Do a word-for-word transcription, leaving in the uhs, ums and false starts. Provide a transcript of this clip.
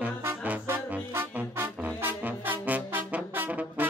Vas a ser mi mujer.